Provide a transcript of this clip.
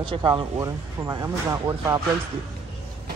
What you call order for my Amazon order if I placed it.